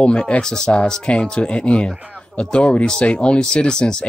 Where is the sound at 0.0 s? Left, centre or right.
Left.